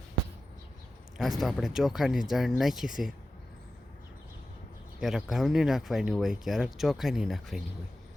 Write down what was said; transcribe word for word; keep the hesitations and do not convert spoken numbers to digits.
આજ તો આપણે ચોખાની ચણ નાખી છે. ક્યારેક ઘઉંની નાખવાની હોય, ક્યારેક ચોખાની નાખવાની હોય.